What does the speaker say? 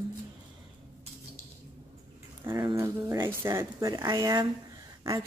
I don't remember what I said, but I am